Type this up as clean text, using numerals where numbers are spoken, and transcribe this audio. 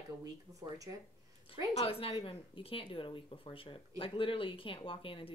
A week before a trip. Granted. Oh, it's not even, you can't do it a week before a trip. Yeah. Like literally you can't walk in and do